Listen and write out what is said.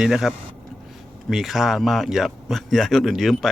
นี้นะครับ มีค่ามากอย่าให้คนอื่นยืมไป